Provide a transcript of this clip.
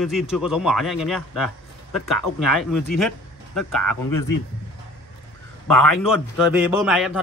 Nguyên zin chưa có dấu mở nhé anh em nhé. Đây, tất cả ốc nhái nguyên zin hết, tất cả còn nguyên zin, bảo hành luôn. Rồi về bơm này em thật.